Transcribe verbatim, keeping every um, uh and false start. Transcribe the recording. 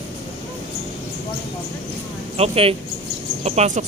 Okay. Papasok.